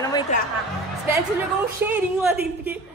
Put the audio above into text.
Não vou entrar. Espero que você jogou um cheirinho lá dentro, porque...